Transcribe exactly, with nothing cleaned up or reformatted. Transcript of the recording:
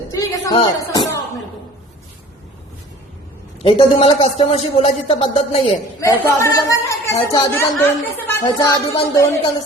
ठीक है, समझ हाँ. समझाओ आप मेरे को. एक तर तुम्हाला कस्टमरशी बोलायची तर पद्धत नाहीये. ह्याच्या आधी पण ह्याच्या आधी पण दोन ह्याच्या आधी पण दोन.